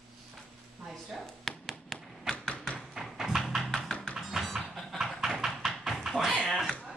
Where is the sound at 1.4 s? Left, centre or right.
Centre.